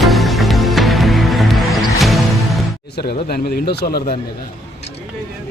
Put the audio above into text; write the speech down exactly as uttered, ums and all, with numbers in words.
చేశారు కదా దాని మీద, విండో సోలార్ దాని మీద.